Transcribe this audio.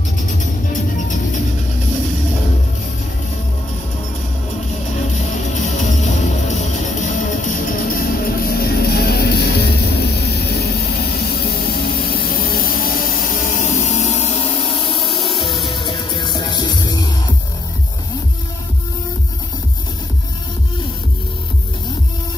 (no speech)